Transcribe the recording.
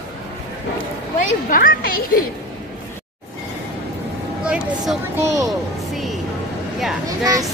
Bye bye! It's so cool. See, yeah, there's